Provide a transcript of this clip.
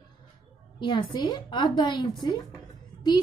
यहाँ से आधा इंच 30।